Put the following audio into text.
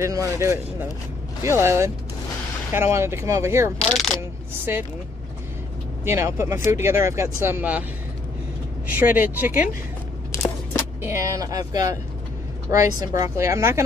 Didn't want to do it in the fuel island. Kind of wanted to come over here and park and sit and, you know, put my food together. I've got some shredded chicken and I've got rice and broccoli. I'm not going